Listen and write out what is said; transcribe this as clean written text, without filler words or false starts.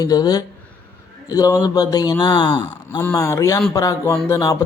இதில் வந்து பார்த்திங்கன்னா நம்ம ரியான் பராக் வந்து 40.